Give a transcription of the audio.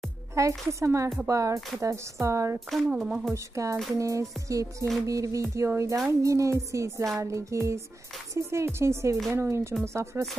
Herkese merhaba arkadaşlar. Kanalıma hoş geldiniz. Yepyeni bir videoyla yine sizlerleyiz. Sizler için sevilen oyuncumuz Afra.